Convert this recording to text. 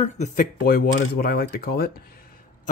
The thick boy one is what I like to call it.